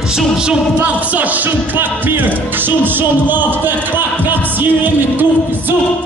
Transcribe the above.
Shumë shumë falso, shumë pak mirë. Shumë shumë llafe, pak hapësirë, jemi kufizu.